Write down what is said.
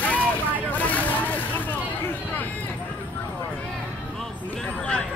One ball, two strikes. Put it in play.